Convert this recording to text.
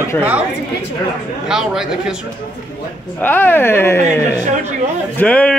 Pal, right the kisser. Hey! Showed you up. Damn!